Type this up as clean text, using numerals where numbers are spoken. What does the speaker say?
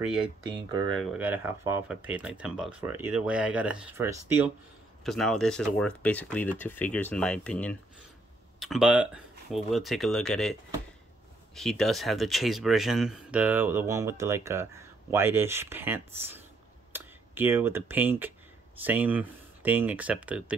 Free, I think, or I got a half off. I paid like $10 for it. Either way, I got it for a steal, because now this is worth basically the two figures in my opinion. But we'll take a look at it. He does have the chase version, the one with the like whitish pants gear with the pink. Same thing except the